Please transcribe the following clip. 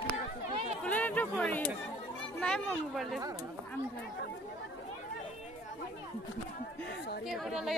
কোনেতো কৰি আছে নাই, মোৰ মোবাইলত। কেমেৰা।